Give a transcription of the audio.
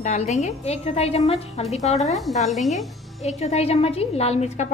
डाल देंगे। 1/4 चम्मच हल्दी पाउडर है, डाल देंगे। 1/4 चम्मच ही लाल मिर्च का।